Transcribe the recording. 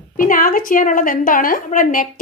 പിന്നെ ആകെ ചെയ്യാനുള്ളത് എന്താണ്? നമ്മുടെ നെക്ക്.